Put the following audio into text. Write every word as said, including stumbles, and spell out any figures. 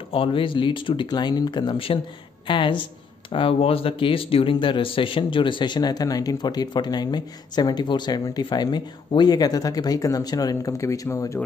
Always leads to decline in consumption as was the case during the recession. जो recession आया था nineteen forty eight forty nine में, seventy four seventy five में, वो ये कहता था कि भाई कंजम्पशन और इनकम के बीच में वो जो।